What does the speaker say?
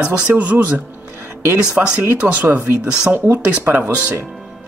Você os usa. Eles facilitam a sua vida, são úteis para você.